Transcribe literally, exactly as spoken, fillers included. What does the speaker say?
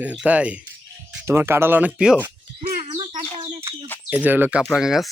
তাই তোমার কাঁঠাল অনেক প্রিয়? হ্যাঁ, আমার কাঁঠাল অনেক প্রিয়। এই যে হলো কাপরাঙা গাছ।